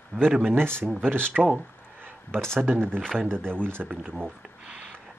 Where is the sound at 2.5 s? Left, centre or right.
Right.